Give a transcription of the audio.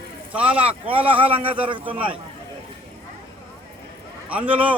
చాలా కోలాహలంగా జరుగుతున్నాయి. అందులో.